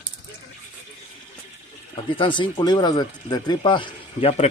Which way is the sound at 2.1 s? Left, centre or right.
Centre.